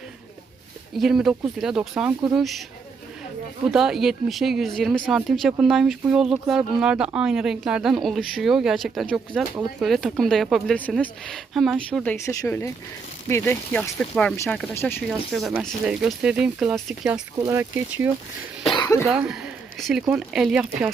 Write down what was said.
29 lira 90 kuruş. Bu da 70'e 120 santim çapındaymış bu yolluklar. Bunlar da aynı renklerden oluşuyor. Gerçekten çok güzel. Alıp böyle takım da yapabilirsiniz. Hemen şurada ise şöyle bir de yastık varmış arkadaşlar. Şu yastığı da ben sizlere göstereyim. Klasik yastık olarak geçiyor. Bu da silikon elyaf yastık.